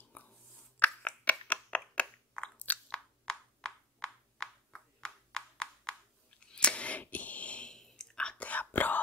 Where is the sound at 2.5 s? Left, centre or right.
Left.